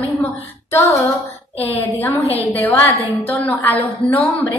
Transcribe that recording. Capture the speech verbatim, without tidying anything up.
Mismo todo, eh, digamos, el debate en torno a los nombres.